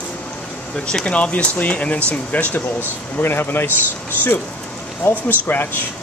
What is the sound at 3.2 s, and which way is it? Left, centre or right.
Speech, left.